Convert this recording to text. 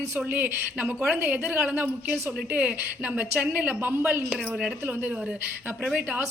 சொல்லி நம்ம குழந்தை எதிர்காலம் தான் முக்கியம் சொல்லிட்டு நம்ம சென்னையில் பம்பல்ன்ற ஒரு இடத்துல வந்து ஒரு ப்ரைவேட்.